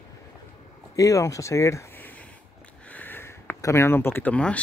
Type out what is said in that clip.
Y vamos a seguir caminando un poquito más.